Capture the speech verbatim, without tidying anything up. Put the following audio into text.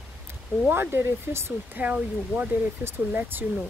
What they refuse to tell you, what they refuse to let you know.